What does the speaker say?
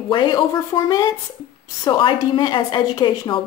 Way over 4 minutes, so I deem it as educational.